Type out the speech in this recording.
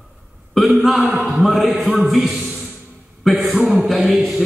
Înalt mărețul vis pe fruntea ei se